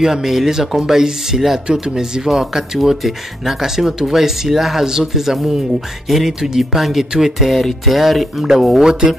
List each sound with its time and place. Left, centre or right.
0.0 s speech: centre